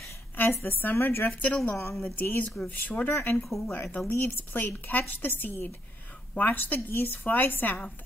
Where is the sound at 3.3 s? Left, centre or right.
Centre.